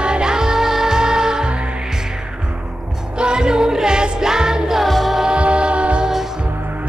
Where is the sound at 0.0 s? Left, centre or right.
Right.